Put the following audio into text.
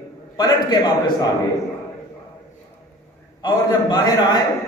पलट के वापस आ गए और जब बाहर आए।